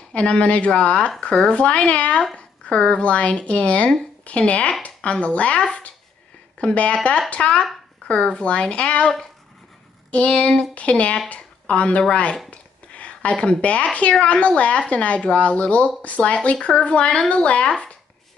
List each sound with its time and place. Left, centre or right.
0.1 s speech: left
10.1 s speech: left
12.4 s a sound: left
14.2 s speech: left